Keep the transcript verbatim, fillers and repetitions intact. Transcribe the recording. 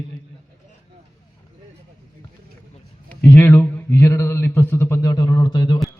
ಏಳು ಎರಡರಲ್ಲಿ ಪ್ರಸ್ತುತ ಪಂದ್ಯಾಟವನ್ನು ನೋಡ್ತಾ ಇದ್ದೇವೆ.